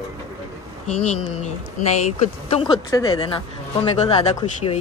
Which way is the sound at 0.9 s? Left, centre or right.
Left.